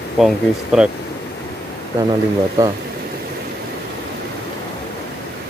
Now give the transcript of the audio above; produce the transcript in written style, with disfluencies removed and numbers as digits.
Pongki Strike Tanah Limbata.